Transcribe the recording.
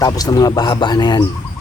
Tapos ng mga baha-baha na yan.